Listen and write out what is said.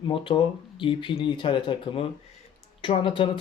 Moto GP'nin İtalya takımı. Şu anda tanıtım.